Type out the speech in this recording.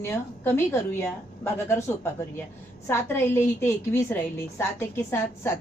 कमी करूया, भागाकार सोपा करूया. 7 राहिले, इथे 21 राहिले. 7 एके 7, 7.